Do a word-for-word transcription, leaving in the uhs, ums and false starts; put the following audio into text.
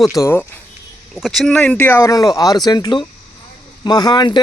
తో ఒక చిన్న ఇంటి ఆవరణలో ఆరు సెంట్లు మహా అంటే.